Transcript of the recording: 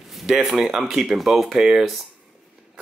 Definitely, I'm keeping both pairs.